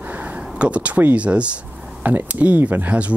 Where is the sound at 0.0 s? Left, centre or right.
Right.